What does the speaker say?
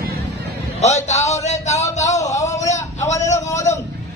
Oy, tao rin, tao, tao. Awa mo niya. Awa na lang, awa lang.